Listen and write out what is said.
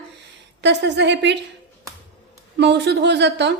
तसं तसं हे पीठ मऊसूद होत जातं.